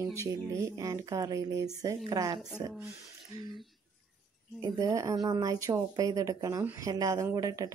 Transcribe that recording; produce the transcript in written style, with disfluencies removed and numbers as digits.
Chilli and curry leaves, crabs. ഇത് നന്നായി ചോപ്പ് ചെയ്തെടുക്കണം. എല്ലാതും കൂടെ ഇട്ടിട്ട്.